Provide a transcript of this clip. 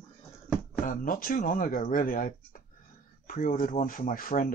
Not too long ago, really. I pre-ordered one for my friend.